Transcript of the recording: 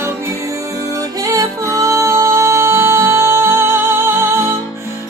Beautiful.